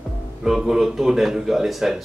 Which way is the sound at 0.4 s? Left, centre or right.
Centre.